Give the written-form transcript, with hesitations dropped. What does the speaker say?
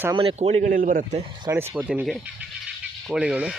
ಸಾಮಾನ್ಯ ಕೋಳಿಗಳೆಲ್ಲಿ ಬರುತ್ತೆ, ಕಾಣಿಸ್ಬೋದು ನಿಮಗೆ ಕೋಳಿಗಳು.